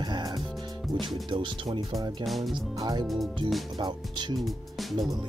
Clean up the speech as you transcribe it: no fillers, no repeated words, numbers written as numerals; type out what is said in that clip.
Half, which would dose 25 gallons, I will do about 2 milliliters.